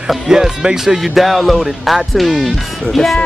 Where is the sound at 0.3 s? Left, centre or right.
Centre.